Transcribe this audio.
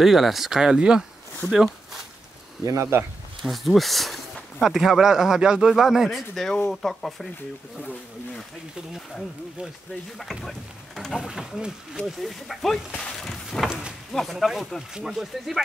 Aí, galera, se cai ali, ó, fudeu. Ia nadar. As duas. Ah, tem que rabiar os dois lá, né? Frente, daí eu toco pra frente, aí eu consigo alinhar. Peguem todo mundo. 1, 2, 3 e vai. Foi. 1, 2, 3 e vai. Foi. Nossa, tá voltando. 1, 2, 3 e vai.